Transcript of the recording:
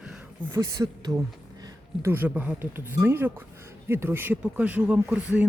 В висоту. Дуже багато тут знижок. Відро ще покажу вам корзину.